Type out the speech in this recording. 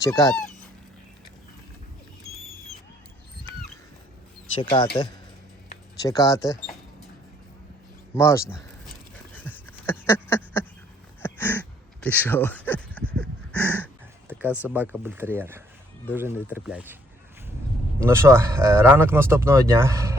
Чекати. Чекати. Чекати. Можна. Пішов. Така собака бультер'єр. Дуже нетерпляча. Ну що, ранок наступного дня.